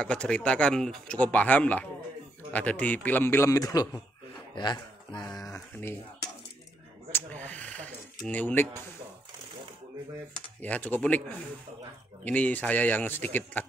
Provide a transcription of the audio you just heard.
Ke cerita kan cukup paham lah, ada di film-film itu loh ya. Nah, ini unik ya, cukup unik. Ini saya yang sedikit.